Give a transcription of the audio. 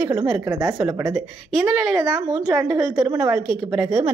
இருக்கிறதா சொல்லப்படுது. இந்த நிலையில தான் 3 ஆண்டுகள் திருமண வாழ்க்கைக்கு பிறகு.